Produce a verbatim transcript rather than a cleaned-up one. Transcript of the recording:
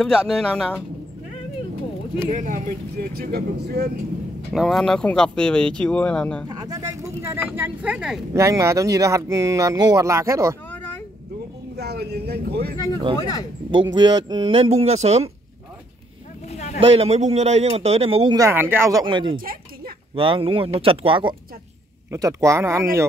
Chấp nhận đây làm nào? Thế khổ chứ. Thế là mình chưa gặp được duyên. Làm ăn nó không gặp thì phải chịu thôi, làm nào. Thả ra đây, bung ra đây nhanh phết này. Nhanh mà, cháu nhìn ra hạt, hạt ngô hạt lạc hết rồi. Rồi đây. Bung ra là nhìn nhanh khối. Nhanh hơn khối này. Bung via nên bung ra sớm. Đây là mới bung ra đây nhưng còn tới đây mà bung ra hẳn cái ao rộng này thì chết kính ạ. Vâng, đúng rồi, nó chật quá cô. Nó chật quá, nó ăn nhiều.